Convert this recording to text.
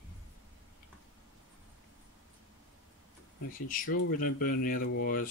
Making sure we don't burn any other wires.